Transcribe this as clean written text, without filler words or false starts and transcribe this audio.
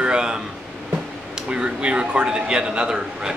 We recorded yet another record.